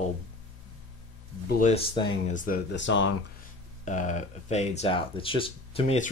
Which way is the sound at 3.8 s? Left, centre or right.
Left.